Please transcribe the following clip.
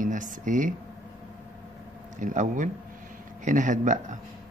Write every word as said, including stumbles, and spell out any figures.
Minus A الأول، هنا هتبقى.